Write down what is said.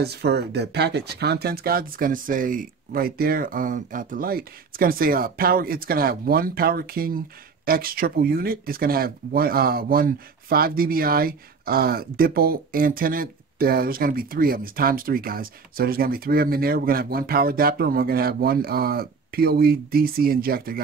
As for the package contents, guys, it's going to say right there at the light, it's going to say power. It's going to have one PowerKing X triple unit. It's going to have one 5 dBi dipole antenna. There's going to be three of them. It's times three, guys. So there's going to be three of them in there. We're going to have one power adapter, and we're going to have one PoE DC injector, guys.